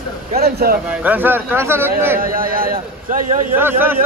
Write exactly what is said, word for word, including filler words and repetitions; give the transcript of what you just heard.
Karan sir. Karan sir, Karan sir, एक minute. या या या sir, यो यो. Sir, sir.